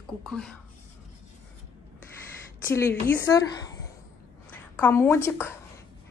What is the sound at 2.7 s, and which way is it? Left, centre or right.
Speech, centre.